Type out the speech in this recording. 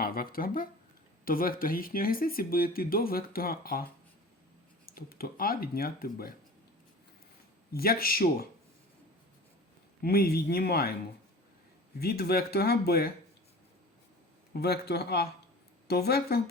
А, вектор Б, то вектор їхньої різниці буде йти до вектора А. Тобто А відняти Б. Якщо ми віднімаємо від вектора Б вектор А, то вектор